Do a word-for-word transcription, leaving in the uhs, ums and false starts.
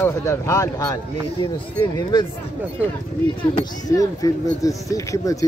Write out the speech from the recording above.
وحده بحال بحال مئتين وستين فين ما دزتي. مئتين وستين فين ما دزتي كما.